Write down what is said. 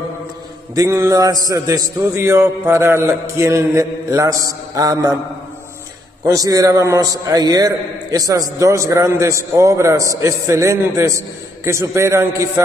Dignas de estudio para quien las ama. Considerábamos ayer esas dos grandes obras excelentes que superan quizá